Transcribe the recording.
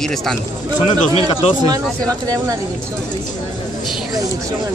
Estando. Son del 2014. Se va a crear una dirección, se dice, una dirección.